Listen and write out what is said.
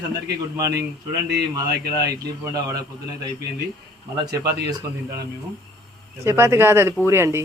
అందరికీ good morning. చూడండి, మా దగ్గర ఇడ్లీ బోండా వడ పొద్దునైతే అయిపోయింది. మళ్ళీ చపాతీ చేసుకొని తింటాం మేము. చపాతి కాదు, అది పూరి అండి.